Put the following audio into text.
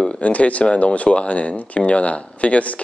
은퇴했지만 너무 좋아하는 김연아. 피겨스케이팅.